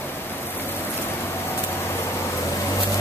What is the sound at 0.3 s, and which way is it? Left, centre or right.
Vehicle, left.